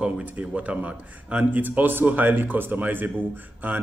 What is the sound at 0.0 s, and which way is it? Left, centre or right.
Speech, right.